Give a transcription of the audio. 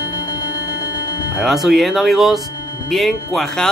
Ahí va subiendo, amigos. Bien cuajado.